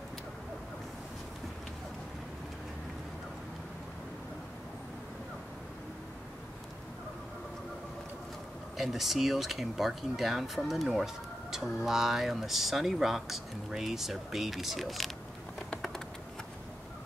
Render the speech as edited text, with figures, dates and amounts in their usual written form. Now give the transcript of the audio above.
And the seals came barking down from the north to lie on the sunny rocks and raise their baby seals.